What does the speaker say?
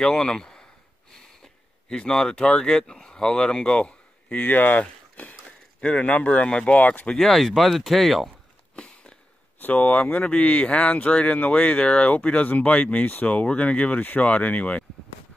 Killing him. He's not a target. I'll let him go. He did a number on my box, but yeah, he's by the tail. So I'm going to be hands right in the way there. I hope he doesn't bite me, so we're going to give it a shot anyway.